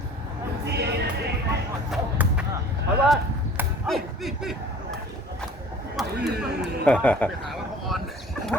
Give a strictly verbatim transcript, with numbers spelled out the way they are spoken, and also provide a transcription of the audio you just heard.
ไปหาว่าเขาออน